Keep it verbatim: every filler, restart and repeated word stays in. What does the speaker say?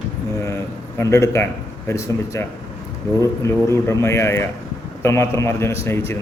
കണ്ടെടുക്കാൻ പരിശ്രമിച്ച lorry ഉടമയായ അത്രമാത്രം അർജുനെ സ്നേഹിച്ചിരുന്ന.